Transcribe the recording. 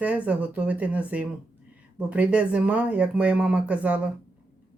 Все заготовити на зиму. Бо прийде зима, як моя мама казала.